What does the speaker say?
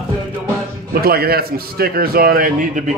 Looked like it had some stickers on it, needed to be